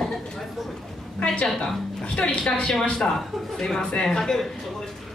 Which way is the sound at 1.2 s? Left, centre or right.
Left.